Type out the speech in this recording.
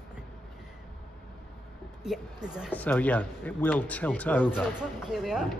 Yeah, so yeah, it will tilt over. Tilt up. Here we are.